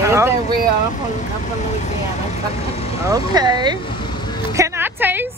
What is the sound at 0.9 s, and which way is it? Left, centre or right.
Speech, left.